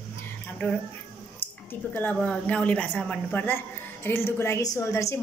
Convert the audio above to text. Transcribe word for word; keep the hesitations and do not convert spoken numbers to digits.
हाम्रो टिपिकल अब गाउँले भाषामा भन्नुपर्दा रिल्दुको लागि सोल्डर चाहिँ।